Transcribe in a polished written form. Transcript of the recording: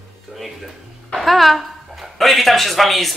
To nigdy. Pa! No i witam się z wami z